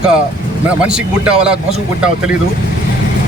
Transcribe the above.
ఒక మనిషికి పుట్టావా పశువుకు పుట్టావో తెలియదు.